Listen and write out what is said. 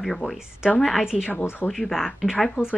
Your voice. Don't let IT troubles hold you back and try Pulseway.